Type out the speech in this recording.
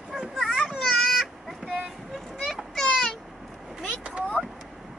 Metro.